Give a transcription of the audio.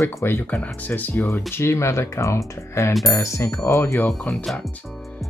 Quick way you can access your Gmail account and sync all your contacts.